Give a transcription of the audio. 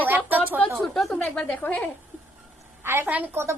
এত ছোট। ছোট, তোমরা একবার দেখো। হ্যাঁ। আর এখন আমি কত।